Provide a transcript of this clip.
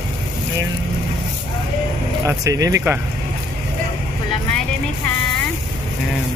เอาสีนี้ดีกว่า ผลไม้ได้ไหมคะ